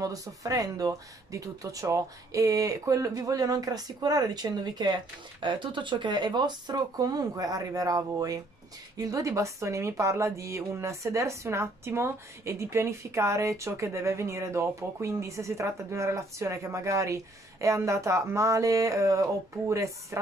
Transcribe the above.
Modo soffrendo di tutto ciò e vi vogliono anche rassicurare dicendovi che tutto ciò che è vostro comunque arriverà a voi. Il 2 di bastoni mi parla di un sedersi un attimo e di pianificare ciò che deve venire dopo, quindi se si tratta di una relazione che magari è andata male, oppure si tratta